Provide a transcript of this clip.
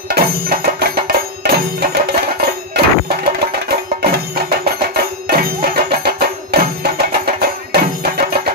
(no speech)